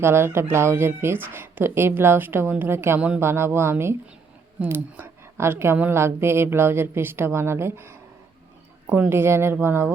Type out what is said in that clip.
Colour একটা ব্লাউজের piece. তো এই ব্লাউজটা বন্ধুরা কেমন বানাবো আমি, আর কেমন লাগবে এই ব্লাউজের পিসটা বানালে, কোন ডিজাইনের বানাবো।